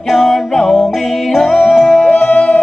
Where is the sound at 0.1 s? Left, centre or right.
Centre.